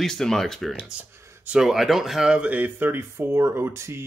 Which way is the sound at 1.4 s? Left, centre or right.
Centre.